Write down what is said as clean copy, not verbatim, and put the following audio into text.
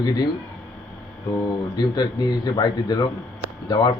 ডিম। তো ডিমটা নিয়ে এসে বাড়িতে দিলাম, দেওয়ার।